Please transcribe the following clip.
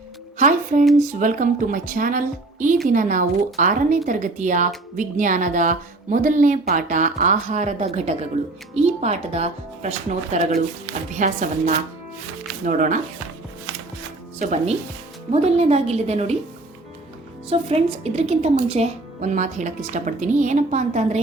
Hi friends, welcome to my channel. ಈ ದಿನ ನಾವು ಆರನೇ ತರಗತಿಯ ವಿಜ್ಞಾನದ ಮೊದಲನೇ ಪಾಠ ಆಹಾರದ ಘಟಕಗಳು, ಈ ಪಾಠದ ಪ್ರಶ್ನೋತ್ತರಗಳು ಅಭ್ಯಾಸವನ್ನು ನೋಡೋಣ. ಸೊ ಬನ್ನಿ, ಮೊದಲನೇದಾಗಿ ಇಲ್ಲಿದೆ ನೋಡಿ. ಸೊ ಫ್ರೆಂಡ್ಸ್, ಇದಕ್ಕಿಂತ ಮುಂಚೆ ಒಂದು ಮಾತು ಹೇಳಕ್ಕೆ ಇಷ್ಟಪಡ್ತೀನಿ. ಏನಪ್ಪ ಅಂತಂದರೆ